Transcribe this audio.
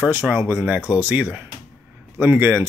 First round wasn't that close either. Let me get into